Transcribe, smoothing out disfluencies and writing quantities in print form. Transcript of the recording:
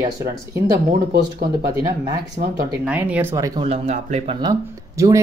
Students, இந்த மூணு போஸ்ட்டுக்கு வந்து பார்த்தீங்கன்னா மேக்ஸிமம் 29 இயர்ஸ் வரைக்கும் உள்ளவங்க அப்ளை பண்ணலாம். ஜூனியர்.